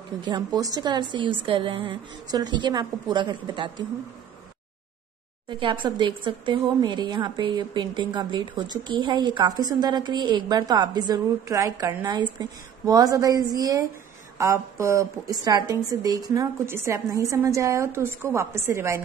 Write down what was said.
क्योंकि हम poster colour से यूज़ कर रहे हैं। चलो ठीक है, मैं आपको पूरा करके बताती हूँ। तो कि आप सब देख सकते हो मेरे यहाँ पे ये पेंटिंग कंप्लीट हो चुकी है। ये काफ़ी सुंदर लग रही है, एक बार तो आप भी ज़रूर ट्राई करना। इसमें बहुत ज़्यादा इजी है, आप स्टार्टिंग से देखना, कुछ स्टेप नहीं समझ आया हो तो उसको वापस से रिवाइंड।